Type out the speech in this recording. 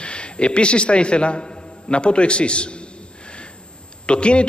Επίσης θα ήθελα να πω το εξής. Το κίνητρο